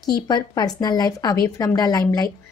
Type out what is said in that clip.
Keep her personal life away from the limelight.